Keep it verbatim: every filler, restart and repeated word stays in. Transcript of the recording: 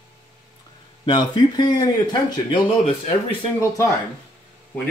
Now, if you pay any attention, you'll notice every single time when